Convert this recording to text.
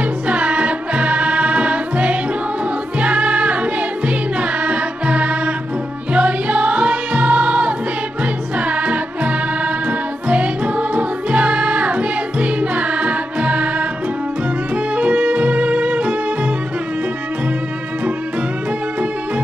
Shaka, se nusja me zinaka. Jo, jo, jo, se bën shaka, se nusja me zinaka.